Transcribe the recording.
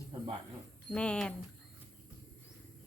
10,000 บาทเนาะ แม่น